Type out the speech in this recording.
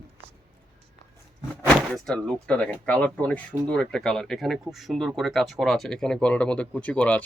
ড্রেসটার লুকটা দেখেন, কালারটা অনেক সুন্দর একটা কালার। এখানে খুব সুন্দর করে কাজ করা আছে, এখানে গলাটার মধ্যে কুচি করা আছে।